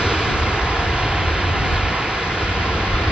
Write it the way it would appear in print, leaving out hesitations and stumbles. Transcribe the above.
(no speech)